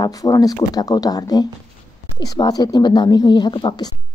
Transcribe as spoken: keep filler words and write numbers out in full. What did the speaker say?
आप फ़ौरन इस कुर्ता को उतार दें। इस बात से इतनी बदनामी हुई है कि पाकिस्तान।